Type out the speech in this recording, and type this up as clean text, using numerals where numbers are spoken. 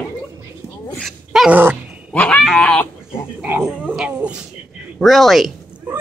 Really?